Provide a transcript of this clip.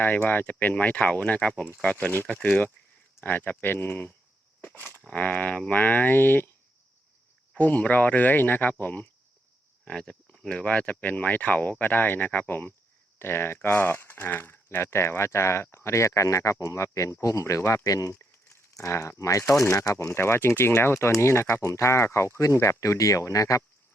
ว่าจะเป็นไม้เถานะครับ ผมก็ตัวนี้ก็คือ อาจจะเป็น ไม้ พุ่มรอเรื้อยนะครับ ผม อาจจะหรือว่าจะเป็นไม้เถาก็ได้นะครับ ผมแต่ก็ แล้วแต่ว่าจะเรียกกันนะครับ ผมว่าเป็นพุ่มหรือว่าเป็น ไม้ต้นนะครับ ผมแต่ว่าจริง ๆ แล้วตัวนี้นะครับ ผมถ้าเขาขึ้นแบบเดี่ยวๆนะครับ